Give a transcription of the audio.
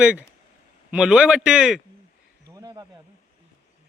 बघ, मलोय वाटते. दोन आहे बाब्या.